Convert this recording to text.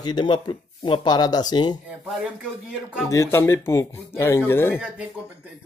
Aqui deu uma parada assim. É, paramos porque o dinheiro acabou. O dinheiro tá meio pouco ainda, né?